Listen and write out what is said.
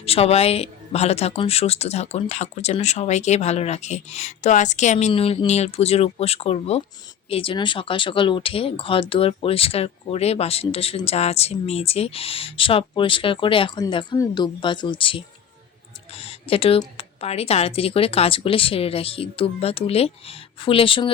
সবাই ভালো থাকুন, সুস্থ থাকুন, ঠাকুর যেন সবাইকে ভালো রাখে। তো আজকে আমি নীল পুজোর উপোস করব, এই জন্য সকাল সকাল উঠে ঘর দুয়ার পরিষ্কার করে বাসন টাসন যা আছে মেজে সব পরিষ্কার করে এখন দেখুন দুব্বা তুলছি। যেটুকু পারি তাড়াতাড়ি করে কাজগুলো সেরে রাখি। দুব্বা তুলে ফুলের সঙ্গে।